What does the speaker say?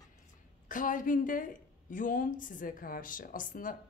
Kalbinde yoğun size karşı. Aslında.